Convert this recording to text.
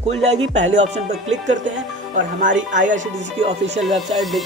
खुल जाएगी। पहले ऑप्शन पर क्लिक करते हैं और हमारी IRCTC की ऑफिशियल वेबसाइट।